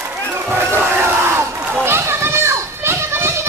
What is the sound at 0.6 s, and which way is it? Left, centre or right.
Crowd, right.